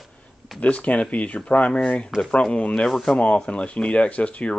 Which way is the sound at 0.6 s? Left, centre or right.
Left.